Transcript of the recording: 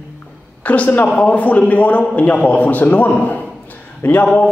ክርስትና powerful የሚሆነው እኛ powerful ስንሆን ነው። እኛ